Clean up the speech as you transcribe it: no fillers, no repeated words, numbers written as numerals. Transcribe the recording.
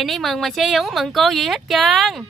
Ni mừng mà Si không có mừng cô gì hết trơn.